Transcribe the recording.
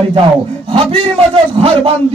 যাও, হাবিৰ মাজত ঘৰ বান্ধি।